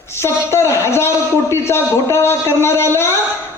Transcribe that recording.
70,000 कोटीचा घोटाळा करणाऱ्याला.